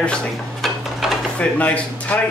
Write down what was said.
They fit nice and tight.